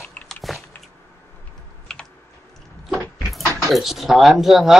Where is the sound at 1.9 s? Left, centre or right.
Centre.